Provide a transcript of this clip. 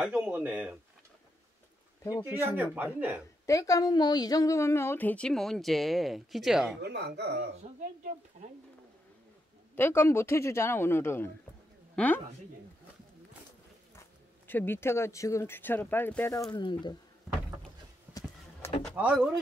많이 좀 먹었네. 배고프셨나 보다. 맛있네. 땔감은 뭐 이 정도면 뭐 되지 뭐 이제. 그죠? 에이, 얼마 안 가. 땔감 못 해주잖아 오늘은. 응? 안 되지. 저 밑에가 지금 주차를 빨리 빼라 그러는데. 아, 어르.